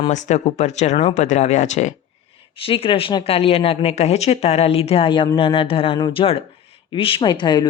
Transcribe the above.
મસ્તક ઉપર ચરણો પધરાવ્યા છે. શ્રી કૃષ્ણ કાલિયા નાગને કહે છે, તારા લીધે આ યમુનાના ધરાનું જળ વિસ્મય થયેલું.